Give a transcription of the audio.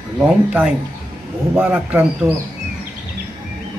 Long time বহুবার আক্রান্ত।